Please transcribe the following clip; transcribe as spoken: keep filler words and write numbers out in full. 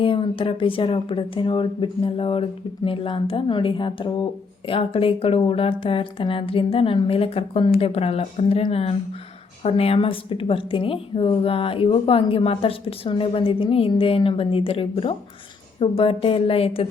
ಒಂಥರ ಬೇಜಾರಾಗ್ಬಿಡುತ್ತೆ, ಹೊಡೆದ್ಬಿಟ್ನಲ್ಲ ಹೊಡೆದ್ಬಿಟ್ನಲ್ಲ ಅಂತ. ನೋಡಿ, ಆ ಥರ ಆ ಕಡೆ ಈ ಕಡೆ ಓಡಾಡ್ತಾ ಇರ್ತಾನೆ. ಅದರಿಂದ ನಾನು ಮೇಲೆ ಕರ್ಕೊಂಡೇ ಬರಲ್ಲ. ಬಂದರೆ ನಾನು ಅವ್ರನ್ನ ಯಾಮಾರಿಸ್ಬಿಟ್ಟು ಬರ್ತೀನಿ. ಇವಾಗ ಇವಾಗೂ ಹಂಗೆ ಮಾತಾಡಿಸ್ಬಿಟ್ಟು ಸುಮ್ಮನೆ ಬಂದಿದ್ದೀನಿ. ಹಿಂದೆನೇ ಬಂದಿದ್ದಾರೆ ಇಬ್ಬರು. ಬಟ್ಟೆ ಎಲ್ಲ ಎತ್ತ.